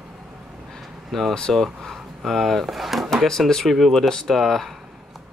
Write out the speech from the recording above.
No, so I guess in this review we'll just